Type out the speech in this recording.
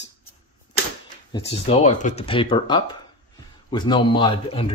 It's as though I put the paper up with no mud under.